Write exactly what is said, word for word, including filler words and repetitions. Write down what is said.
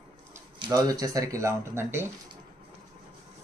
Blouse వచ్చేసరికి ఇలా ఉంటుందండి.